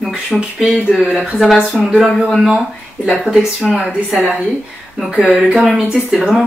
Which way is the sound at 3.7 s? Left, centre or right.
Centre.